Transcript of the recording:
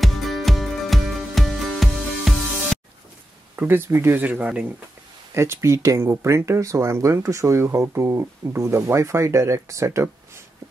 Today's video is regarding HP Tango printer. So I'm going to show you how to do the Wi-Fi direct setup.